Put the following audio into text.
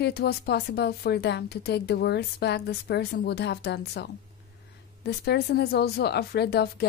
It was possible for them to take the words back, this person would have done so. This person is also afraid of